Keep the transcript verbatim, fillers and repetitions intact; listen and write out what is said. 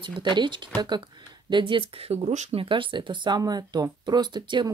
Эти батареечки, так как для детских игрушек, мне кажется, это самое то. Просто тем